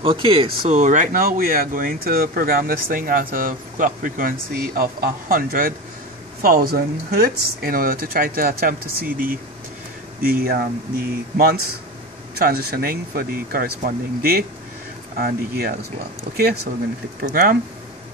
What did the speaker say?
Okay, so right now we are going to program this thing at a clock frequency of 100,000 hertz in order to try to attempt to see the months transitioning for the corresponding day and the year as well. Okay, so we're going to click program.